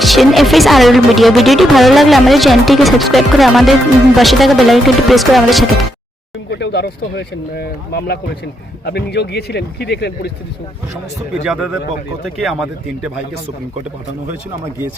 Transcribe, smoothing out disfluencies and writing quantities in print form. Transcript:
FS RL media. ভিডিওটি ভালো লাগলে আমাদের চ্যানেলটিকে সাবস্ক্রাইব করে আমাদের পাশে থাকা বেল আইকনটি প্রেস করে আমাদের সাথে। সুপ্রিম কোর্টেও দ্বারস্থ হয়েছেন, মামলা করেছেন, আপনি নিজেও গিয়েছিলেন, কি দেখলেন পরিস্থিতি? সমস্ত পীরজাদাদের পক্ষ থেকে আমাদের তিনটে ভাইকে সুপ্রিম কোর্টে পাঠানো হয়েছিল, আমরা গিয়েছি।